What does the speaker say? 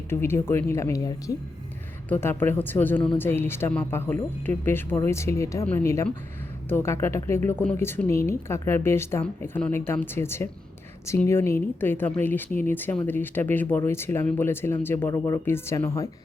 একটু ভিডিও করে নিলাম এই আর কি। তো তারপরে হচ্ছে ওজন অনুযায়ী ইলিশটা মাপা হলো, একটু বেশ বড়ই ছিল এটা, আমরা নিলাম। তো কাঁকড়া টাকড়া এগুলো কোনো কিছু নেইনি, কাঁকড়ার বেশ দাম, এখানে অনেক দাম চেয়েছে। চিংড়িও নিইনি। তো এই তো আমরা ইলিশ নিয়ে নিয়েছি। আমাদের ইলিশটা বেশ বড়ই ছিল, আমি বলেছিলাম যে বড় বড় পিস যেন হয়।